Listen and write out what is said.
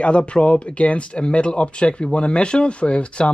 Other probe against a metal object we want to measure, for example.